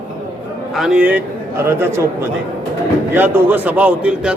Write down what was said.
आणि एक रजा चौकमध्ये, या दोघं सभा होतील. त्या.